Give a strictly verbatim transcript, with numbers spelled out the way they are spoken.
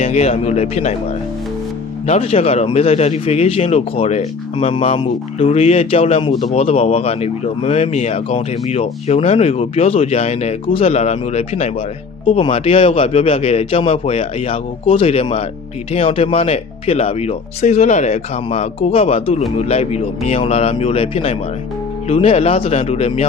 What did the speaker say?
ပြန်ခဲ့တာမျိုးလည်းဖြစ်နိုင်ပါတယ်။နောက်တစ်ချက်ကတော့ misidentification လို့ခေါ်တဲ့အမှတ်မှားမှုလူတွေရဲ့ကြောက်လန့်မှုသဘောသဘာဝကနေပြီးတော့မမဲမြင်ရအကောင်ထင်ပြီးတော့ယုံတမ်းတွေကိုပြောဆိုကြရင်းနဲ့ကူးစက်လာတာမျိုးလည်းဖြစ်နိုင်ပါတယ်။ဥပမာတယောက်ယောက်ကပြောပြခဲ့တဲ့ကြောက်မက်ဖွယ်ရာအရာကိုကိုယ့်စိတ်ထဲမှာဒီထင်ယောင်ထင်မှားနဲ့ဖြစ်လာပြီးတော့စိတ်စွဲလာတဲ့အခါမှာကိုယ်ကပါသူ့လိုမျိုးလိုက်ပြီးတော့မြင်ယောင်လာတာမျိုးလည်းဖြစ်နိုင်ပါတယ်။လူနဲ့အလားသဏ္ဌာန်တူတဲ့မျောက်။